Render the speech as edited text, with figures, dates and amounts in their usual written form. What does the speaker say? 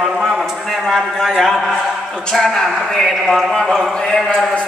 నమో మంత్రిణే మార్గాయ వృక్షాణాం పతే నమో నమో భవంతే.